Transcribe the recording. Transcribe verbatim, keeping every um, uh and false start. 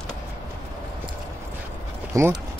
Come on.